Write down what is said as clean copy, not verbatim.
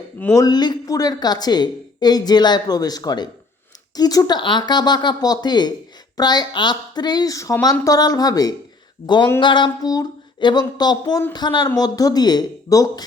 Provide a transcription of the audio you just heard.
মল্লিকপুরের কাছে এই জেলায় প্রবেশ করে। কিছুটা আঁকা বাঁকা পথে প্রায় আত্রেয়ী সমান্তরালভাবে গঙ্গারামপুর এবং তপন থানার মধ্য দিয়ে দক্ষিণ।